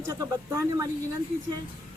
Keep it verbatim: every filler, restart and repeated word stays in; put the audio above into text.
છે. તો બધાને મારી વિનંતી છે.